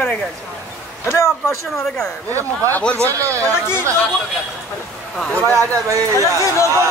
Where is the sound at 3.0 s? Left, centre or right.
Right.